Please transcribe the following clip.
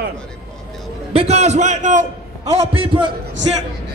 Because right now, our people say.